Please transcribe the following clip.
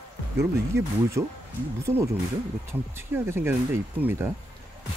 여러분들 이게 뭐죠? 이게 무슨 어종이죠? 이거 참 특이하게 생겼는데 이쁩니다.